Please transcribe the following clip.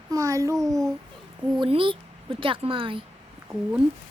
ไม่รู้ กูนนี่ รู้จักไหม กูน